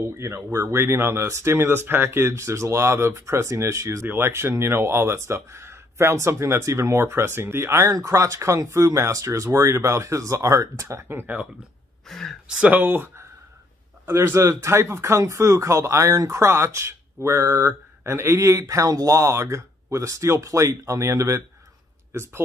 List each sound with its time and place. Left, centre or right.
0.2 s speech: right
7.8 s speech: right
12.1 s speech: centre
12.4 s speech: centre; by 22.4 s right